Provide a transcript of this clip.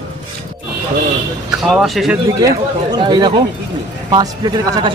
খাওয়া শেষের দিকে এই দেখো 5 প্লেটের কাছাকাছি।